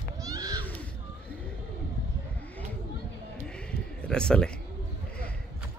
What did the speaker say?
രസല്ലേ?